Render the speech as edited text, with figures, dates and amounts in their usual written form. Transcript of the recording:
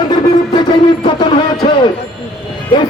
বিরুদ্ধে যে নির্যাতন হয়েছে, এই।